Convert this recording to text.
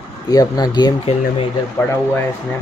ये अपना गेम खेलने में इधर पड़ा हुआ है इसने।